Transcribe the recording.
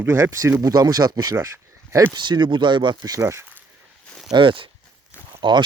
Hepsini budamış atmışlar. Hepsini budayıp atmışlar. Evet. Ağaç.